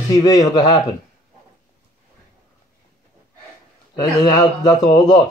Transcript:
TV and look what happened. And now that's all. Look.